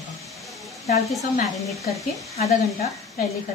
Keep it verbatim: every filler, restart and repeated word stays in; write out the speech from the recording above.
डाल के सब मैरिनेट करके आधा घंटा पहले कर।